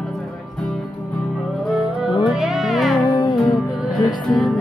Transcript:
That's right. Oh, yeah.